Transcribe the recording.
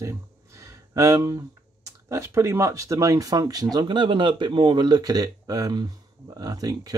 In. That's pretty much the main functions. I'm going to have a bit more of a look at it, I think,